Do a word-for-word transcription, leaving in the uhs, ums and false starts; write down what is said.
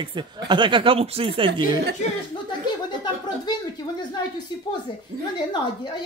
А так а кому шістдесят дев'ять? Чуєш, ну такі вони там продвинуті, вони знають усі пози. І вони Наді, а.